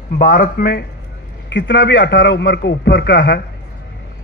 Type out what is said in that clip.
भारत में कितना भी 18 उम्र को ऊपर का है।